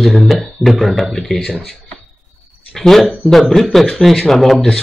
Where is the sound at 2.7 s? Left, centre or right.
Centre.